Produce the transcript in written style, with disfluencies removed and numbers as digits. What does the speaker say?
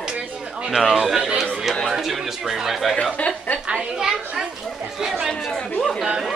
No. We get one or two and just bring them right back up.